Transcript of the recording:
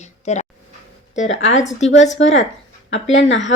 तर आज दिवसभरात आपल्यांना हा.